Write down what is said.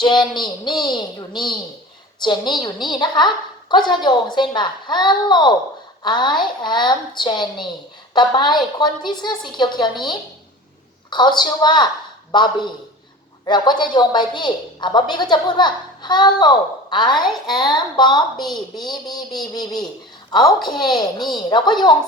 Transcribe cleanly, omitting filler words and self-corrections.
เจนนี่นี่อยู่นี่ เจนนี่อยู่นี่นะคะ ก็จะโยงเส้นมา Hello, I am Jenny. ต่อไปคนที่เสื้อสีเขียวๆนี้ เขาชื่อว่าบอบบี้ เราก็จะโยงไปที่บ๊อบบี้ก็จะพูดว่า Hello, I am Bobby. B B B B B. โอเค นี่เราก็โยง